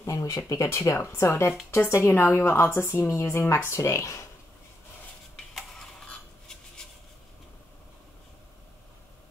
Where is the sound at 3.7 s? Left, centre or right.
Left.